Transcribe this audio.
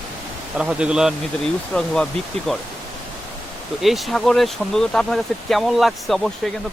তারা হয়তো এগুলো নিজের ইউজ করে অথবা বিক্রি করে। তো এই সাগরের সৌন্দর্যটা আপনার কাছে কেমন লাগছে অবশ্যই কিন্তু।